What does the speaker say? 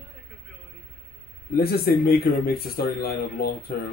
Let's just say Maker makes the starting lineup long term.